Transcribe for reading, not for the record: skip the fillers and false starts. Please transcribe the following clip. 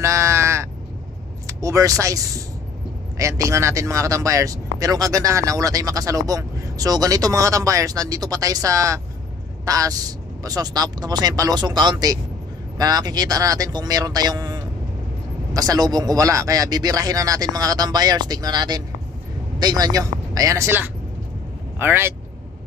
Na oversize. Ayan, tingnan natin mga katambayers. Pero ang kagandahan lang, wala tayong makasalubong. So ganito mga katambayers, nandito pa tayo sa taas. So tapos ngayon palusong kaunti, makikita na natin kung meron tayong kasalubong o wala. Kaya bibirahin na natin mga katambayers. Tingnan natin. Tingnan nyo. Ayan na sila. Alright.